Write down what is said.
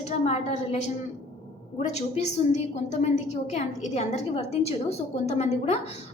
Matter relation కూడా చూపిస్తుంది కొంతమందికి. ఓకే, ఇది అందరికీ వర్తించదు. సో కొంతమంది కూడా.